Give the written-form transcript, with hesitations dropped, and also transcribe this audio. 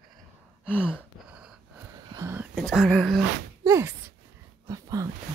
It's on our list. We found.